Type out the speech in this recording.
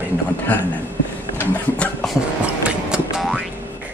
ไปนอนท่านั้นทำไมมันเอาไปทุก